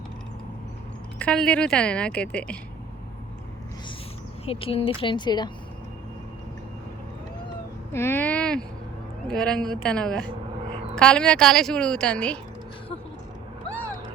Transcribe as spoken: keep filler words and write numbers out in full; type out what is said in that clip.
కళ్ళు తిరుగుతానే నాకైతే. ఎట్లుంది ఫ్రెండ్స్ ఈడ? మ్మ్. ఘోరంగా ఊగుతానవుగా. కాలు మీద కాలేసి కూడా ఊగుతుంది.